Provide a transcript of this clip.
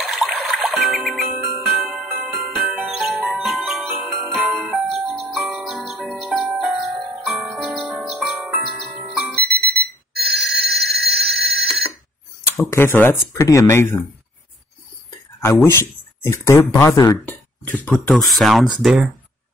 Okay, so that's pretty amazing. I wish if they bothered to put those sounds there.